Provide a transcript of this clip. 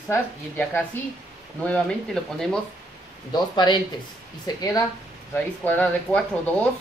Y el de acá sí, nuevamente lo ponemos dos paréntesis y se queda raíz cuadrada de 4, 2.